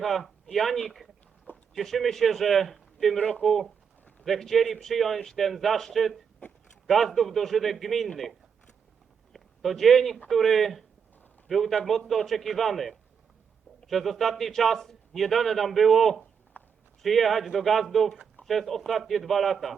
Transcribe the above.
Janik. Cieszymy się, że w tym roku zechcieli przyjąć ten zaszczyt gazdów dożynek gminnych. To dzień, który był tak mocno oczekiwany. Przez ostatni czas nie dane nam było przyjechać do Gazdów przez ostatnie 2 lata.